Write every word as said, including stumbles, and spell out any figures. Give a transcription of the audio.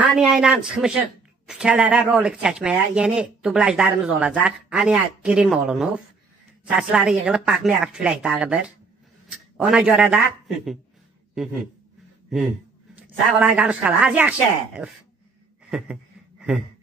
Aniya ilə çıxmışıq küçələrə rolik çəkməyə. Yeni dublajlarımız olacaq. Aniya qrim olunub. Saçları yığılıb, baxmayaraq külək dağıdır. Ona görə də sağ olun, qalış xala. Az yaxşı.